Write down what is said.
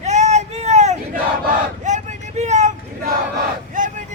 AIBM! APTBM!